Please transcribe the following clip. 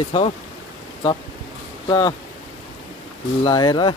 छ चट्ट लाएर।